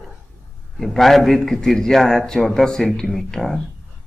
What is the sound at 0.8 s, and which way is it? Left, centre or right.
Speech, centre.